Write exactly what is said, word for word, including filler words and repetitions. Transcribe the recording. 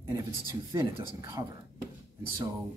And if it's too thin, it doesn't cover. And so